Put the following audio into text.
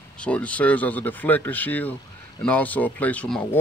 So it serves as a deflector shield and also a place for my